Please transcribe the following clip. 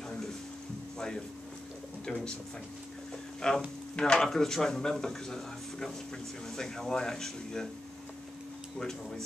Kind of way of doing something. Now I've got to try and remember, because I forgot to bring through my thing, how I actually worked my way